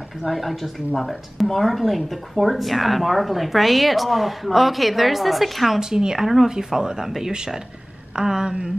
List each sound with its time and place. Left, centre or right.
0.3 s speech: centre
5.8 s speech: centre
6.5 s speech: centre
8.2 s a sound: centre